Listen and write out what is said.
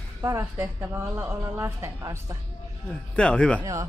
Paras tehtävä on olla lasten kanssa. Tämä on hyvä. Joo.